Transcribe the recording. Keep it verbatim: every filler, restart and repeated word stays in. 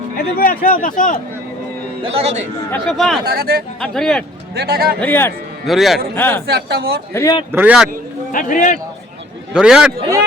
এদিকে একশো পাঁচশো একশো পাঁচ আর ধরিয়াট ধরিয়াট। ধরিয়াট। হ্যাঁ, ধরিয়াট। ধরিয়াট। হ্যাঁ, ধরিয়াট। ধরিয়াট।